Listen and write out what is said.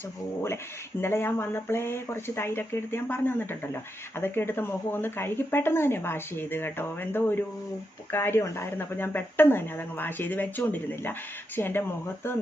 പോലെ ഇന്നലെ ഞാൻ വന്നപ്പോഴേ കുറച്ച് തൈരൊക്കെ എടുത്ത് ഞാൻ പറഞ്ഞു തന്നിട്ടുണ്ടല്ലോ, അതൊക്കെ എടുത്ത് മുഖം ഒന്ന് കഴുകി പെട്ടെന്ന് തന്നെ വാഷ് ചെയ്ത് കേട്ടോ. എന്തോ ഒരു കാര്യം ഉണ്ടായിരുന്നു, അപ്പോൾ ഞാൻ പെട്ടെന്ന് തന്നെ അതങ്ങ് വാഷ് ചെയ്ത് വെച്ചുകൊണ്ടിരുന്നില്ല. പക്ഷേ എന്റെ മുഖത്ത്